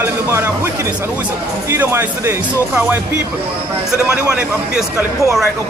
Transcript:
The border of wickedness, and who is Edomites today? So-called white people. So them are the one that have basically power right now.